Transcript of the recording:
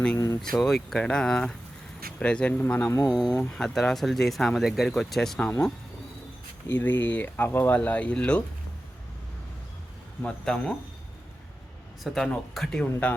So ఇక్కడ present మనము అత్తరాసులు చేసామ దగ్గరికి వచ్చేసినాము. ఇది అవ్వ వాళ్ళ ఇల్లు మొత్తము. సో తను ఒక్కటి ఉంటా.